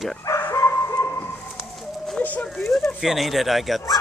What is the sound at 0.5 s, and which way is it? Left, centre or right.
Dog, left.